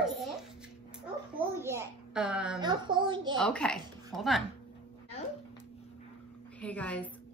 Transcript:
I'll hold it. I'll hold it. Okay, hold on. Okay, guys.